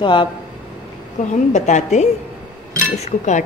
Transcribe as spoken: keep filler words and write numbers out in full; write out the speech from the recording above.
तो आपको हम बताते इसको काट।